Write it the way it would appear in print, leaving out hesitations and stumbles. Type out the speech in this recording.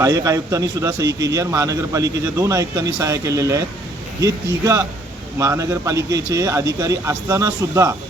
सहाय्यक आयुक्तांनी सुद्धा सही केली आणि महानगरपालिकेच्या दोन आयुक्तांनी सहाय्य केलेल्या आहेत. हे तिघा महानगरपालिकेचे अधिकारी असताना सुद्धा.